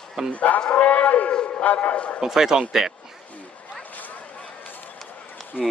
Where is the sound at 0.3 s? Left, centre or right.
Left.